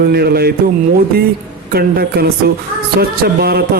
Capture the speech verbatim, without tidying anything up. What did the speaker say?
ನೀಡಲಾಯಿತು. ಮೋದಿ ಕಂಡ ಕನಸು ಸ್ವಚ್ಛ ಭಾರತ.